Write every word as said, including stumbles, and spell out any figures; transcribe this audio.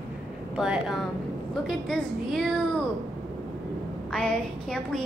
But um, look at this view. I can't believe.